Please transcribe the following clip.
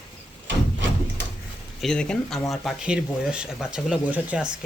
এই যে দেখেন আমার পাখির বয়স, বাচ্চাগুলোর বয়স হচ্ছে আজকে।